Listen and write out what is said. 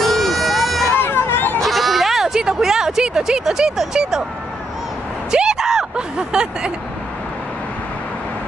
Chito, cuidado, Chito, cuidado, Chito, Chito, Chito, Chito. ¡Chito!